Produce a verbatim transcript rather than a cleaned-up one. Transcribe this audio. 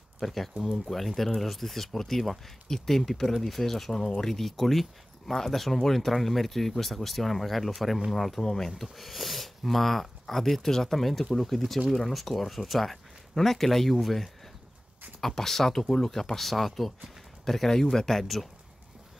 Perché comunque all'interno della giustizia sportiva i tempi per la difesa sono ridicoli, ma adesso non voglio entrare nel merito di questa questione, magari lo faremo in un altro momento, ma ha detto esattamente quello che dicevo io l'anno scorso, cioè non è che la Juve ha passato quello che ha passato perché la Juve è peggio.